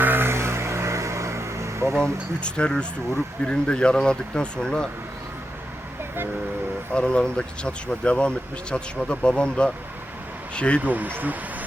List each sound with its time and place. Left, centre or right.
0.0 s vehicle: right
2.4 s speech: centre
6.9 s speech: centre
10.8 s speech: right